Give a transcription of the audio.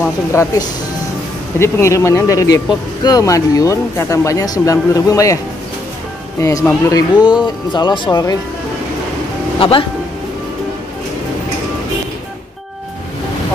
Langsung gratis. Jadi pengirimannya dari Depok ke Madiun, kata mbaknya 90.000 mbak ya. Nih 90.000, insya Allah sore. Apa?